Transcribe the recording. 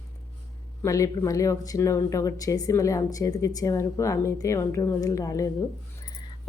మళ్ళీ ఇప్పుడు మళ్ళీ ఒక చిన్న వంట ఒకటి చేసి మళ్ళీ ఆమె చేతికి ఇచ్చే వరకు ఆమె అయితే వంట రూమ్ వదిలి రాలేదు.